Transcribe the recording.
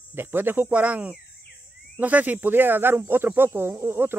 Después de Jucuarán, no sé si pudiera dar otro poco,